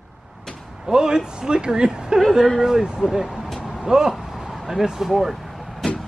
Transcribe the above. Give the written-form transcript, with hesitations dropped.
Oh, it's slickery. They're really slick. Oh, I missed the board.